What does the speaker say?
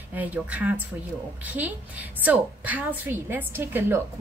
your cards for you, okay? So pile 3, let's take a look.